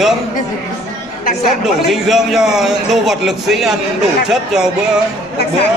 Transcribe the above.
Cung cấp đủ dinh dưỡng cho đô vật lực sĩ ăn đủ chất cho bữa.